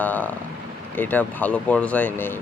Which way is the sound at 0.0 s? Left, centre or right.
Centre.